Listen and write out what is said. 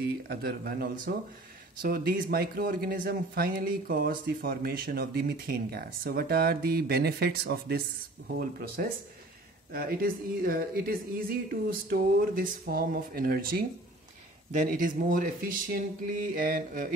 The other one also. So these microorganisms finally cause the formation of the methane gas. So what are the benefits of this whole process? It is easy to store this form of energy. Then it is more efficiently and